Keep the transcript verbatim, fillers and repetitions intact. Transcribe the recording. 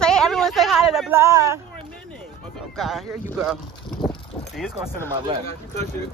Say everyone say hi to the vlog. Oh God, here you go. He's gonna sit on my lap.